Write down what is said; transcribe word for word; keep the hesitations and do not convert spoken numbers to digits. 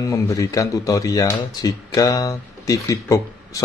Memberikan tutorial jika T V box.